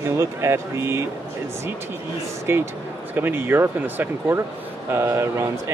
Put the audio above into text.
A look at the ZTE Skate. It's coming to Europe in the second quarter. Runs